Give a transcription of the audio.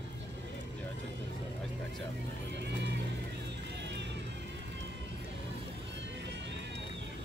Yeah, I took those ice packs out.